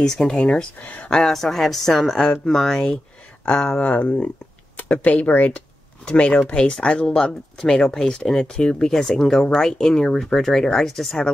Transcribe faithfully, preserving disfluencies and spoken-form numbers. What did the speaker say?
These containers. I also have some of my um, favorite tomato paste. I love tomato paste in a tube because it can go right in your refrigerator. I just have a